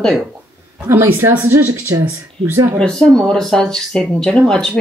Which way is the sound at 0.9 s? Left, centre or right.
Right.